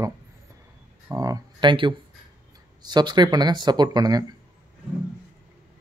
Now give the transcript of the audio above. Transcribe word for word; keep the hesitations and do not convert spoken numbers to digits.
Thank you. Subscribe பண்ணுங்கள், support பண்ணுங்கள்.